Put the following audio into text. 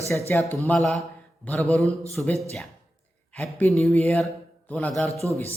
वर्षाच्या तुम्हाला भरभरून शुभेच्छा. Happy new year 2024.